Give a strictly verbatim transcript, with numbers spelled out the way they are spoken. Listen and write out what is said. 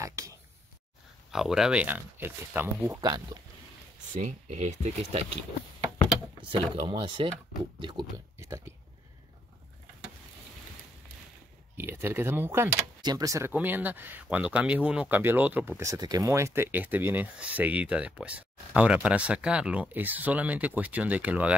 Aquí. Ahora vean el que estamos buscando, ¿sí? Es este que está aquí. Entonces lo que vamos a hacer, uh, disculpen, está aquí. Y este es el que estamos buscando. Siempre se recomienda, cuando cambies uno, cambia el otro, porque se te quemó este, este viene seguida después. Ahora, para sacarlo es solamente cuestión de que lo agarres.